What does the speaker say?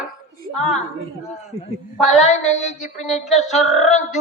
పలాయి నల్లి చెప్పినట్లే సర్రం.